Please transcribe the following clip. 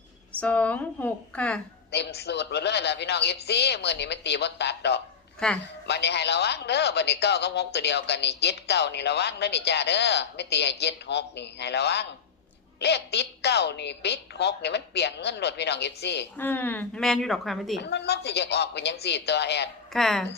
26 ค่ะ เต็มสูตรไปเลยล่ะพี่น้องเอฟซี มื้อนี้แม่ตีบ่ตัดดอก ค่ะ บัดนี้ให้ระวังเด้อ บัดนี้ 9 กับ 6 ตัวเดียวกันนี่ 79 นี่ระวังเด้อนี่จ้าเด้อ แม่ตีให้ 76 นี่ให้ระวัง เลขติด 9 นี่ ติด 6 นี่มันเปลืองเงินโลดพี่น้องเอฟซี แม่นอยู่ดอกค่ะแม่ตี มันสิอยากออกเป็นจังซี่ตัวแอด ค่ะ